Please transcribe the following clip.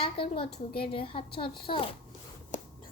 작은 거 두 개를 합쳐서.